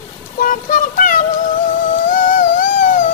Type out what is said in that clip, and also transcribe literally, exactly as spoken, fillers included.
চোখের পানি।